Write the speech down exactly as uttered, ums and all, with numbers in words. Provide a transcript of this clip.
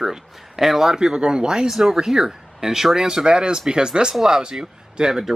And a lot of people are going, why is it over here? And the short answer to that is because this allows you to have a